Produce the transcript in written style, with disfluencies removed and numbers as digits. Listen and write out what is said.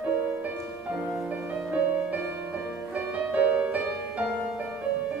(no speech)